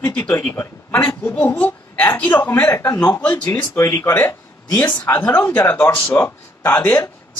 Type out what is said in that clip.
তৈরি করে, মানে হুবহু একই রকমের একটা নকল জিনিস তৈরি করে দিয়ে সাধারণ যারা দর্শক তাদের।